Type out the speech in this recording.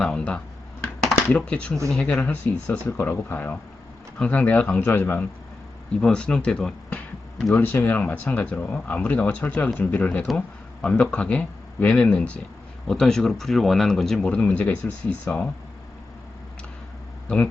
나온다. 이렇게 충분히 해결을 할 수 있었을 거라고 봐요. 항상 내가 강조하지만 이번 수능 때도 6월 시험이랑 마찬가지로 아무리 너가 철저하게 준비를 해도 완벽하게 왜 냈는지, 어떤 식으로 풀이를 원하는 건지 모르는 문제가 있을 수 있어. 너무.